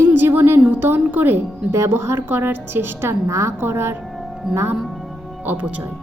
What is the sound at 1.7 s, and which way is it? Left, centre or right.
Speech, right.